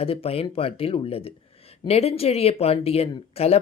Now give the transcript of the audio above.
அது பயன்பாட்டில் உள்ளது. நெடுஞ்செழிய பாண்டியன்.